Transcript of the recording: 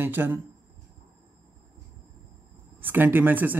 Scanty menses.